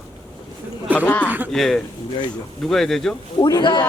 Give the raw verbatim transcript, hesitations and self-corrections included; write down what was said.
바로 예. 우리가 누가 해야 되죠? 우리가.